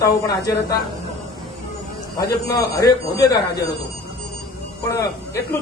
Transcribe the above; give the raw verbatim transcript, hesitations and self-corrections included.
પણ હાજર હતા, ભાજપના હરેક હોદ્દેદાર હાજર હતો, પણ એટલું.